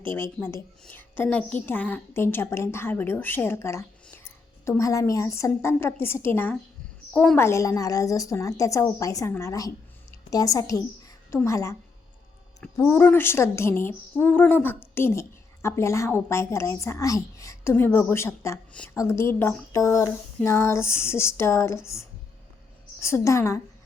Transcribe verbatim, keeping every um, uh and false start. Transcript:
नातेवाईकमध्ये, तर नक्की त्या त्यांच्यापर्यंत हा व्हिडिओ शेअर करा. तुम्हाला मी आज संतान प्राप्तीसाठी ना कोंब आलेला नारळ जो असतो ना त्याचा उपाय सांगणार आहे. त्यासाठी तुम्हाला पूर्ण श्रद्धेने, पूर्ण भक्तीने आपल्याला हा उपाय करायचा आहे. तुम्ही बघू शकता, अगदी doctor, nurse, sister सुद्धा ना.